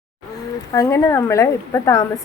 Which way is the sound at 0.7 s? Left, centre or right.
Centre.